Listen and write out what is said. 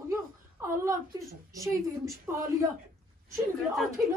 Yok. Allah bir şey vermiş bağlıya. Şimdi at elə.